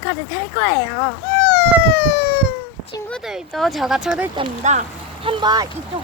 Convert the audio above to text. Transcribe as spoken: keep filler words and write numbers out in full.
카드 탈 거예요. 친구들도 저가 초대했답니다. 한번 이쪽.